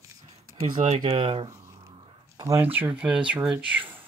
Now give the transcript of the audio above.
He's like a philanthropist, rich.